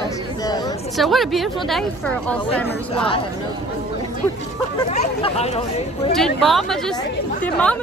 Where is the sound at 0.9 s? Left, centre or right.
Centre.